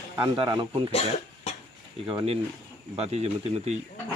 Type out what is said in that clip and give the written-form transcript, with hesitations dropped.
Ani dara no phone khaikha, iko nini bati je mwtwi mwtwi.